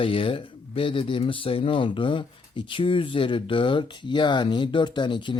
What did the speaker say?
B dediğimiz sayı ne oldu? 2 üzeri 4, yani 4 tane 2'nin.